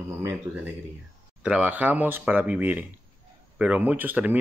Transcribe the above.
Momentos de alegría. Trabajamos para vivir, pero muchos terminan.